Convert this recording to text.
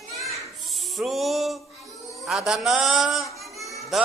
सु आधा न।